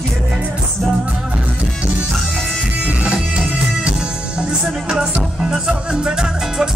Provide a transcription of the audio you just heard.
Quieres dar. Ay, dice mi corazón, cansado de esperar por